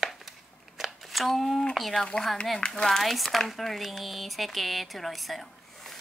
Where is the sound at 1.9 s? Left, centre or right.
Centre.